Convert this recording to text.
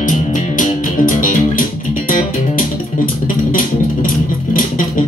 (no speech)